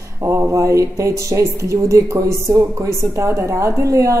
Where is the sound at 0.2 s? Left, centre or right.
Right.